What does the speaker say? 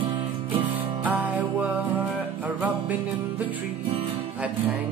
If I were a robin in the tree, I'd hang.